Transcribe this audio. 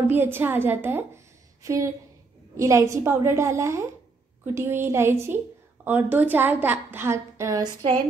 भी अच्छा आ जाता है। फिर इलायची पाउडर डाला है, कुटी हुई इलायची, और 2-4 स्ट्रैंड।